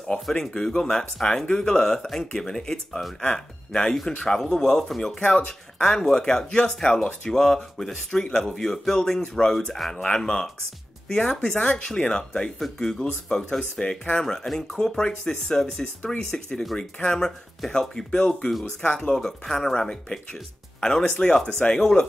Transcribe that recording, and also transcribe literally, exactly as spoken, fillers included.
Offered in Google Maps and Google Earth and given it its own app. Now you can travel the world from your couch and work out just how lost you are with a street level view of buildings, roads and landmarks. The app is actually an update for Google's Photosphere camera and incorporates this service's three sixty degree camera to help you build Google's catalog of panoramic pictures. And honestly, after saying all of